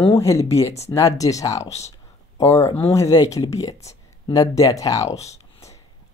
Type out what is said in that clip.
مو هالبيت، not this house، or مو هذاك البيت، not that house.